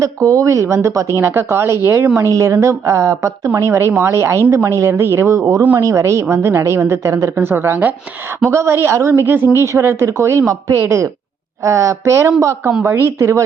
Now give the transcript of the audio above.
இந்த கோவில் வந்து பார்த்தீங்கன்னாக்கா காலை 7 மணிலேருந்து 10 மணி வரை, மாலை 5 மணிலேருந்து இரவு 1 மணி வரை வந்து நடை வந்து திறந்திருக்குன்னு சொல்கிறாங்க. முகவரி அருள்மிகு சிங்கீஸ்வரர் திருக்கோயில், மப்பேடு, பேரம்பாக்கம் வழி,